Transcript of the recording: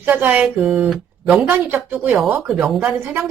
입사자의 그 명단이 쫙 뜨고요. 그 명단에서 해당.